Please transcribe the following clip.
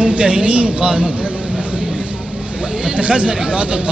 ممتهنين قانون. اتخذنا الإجراءات.